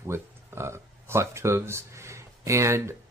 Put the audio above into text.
with cleft hooves. And